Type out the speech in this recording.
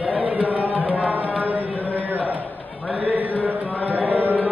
Malleswara Swamy.